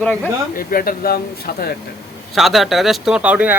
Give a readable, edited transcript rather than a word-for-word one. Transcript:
রাখবে? এই পেয়ারটার দাম 7,000 টাকা। 7,000 টাকা। জাস্ট তোমার পাউডিং।